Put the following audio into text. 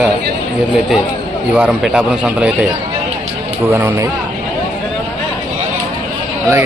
గేదెలు అయితే ఈ వారం పిఠాపురం సంతలో అయితే ఎక్కువగానే ఉన్నాయి. అలాగే.